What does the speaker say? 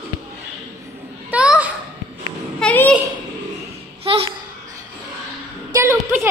तो अभी चलो ऊपर।